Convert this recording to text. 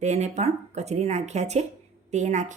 તેને પણ કચરી નાખ્યા છે, તે નાખી.